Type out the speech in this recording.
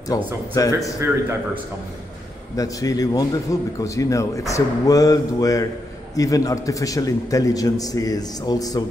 Oh, so very, very diverse company. That's really wonderful because, you know, it's a world where even artificial intelligence is also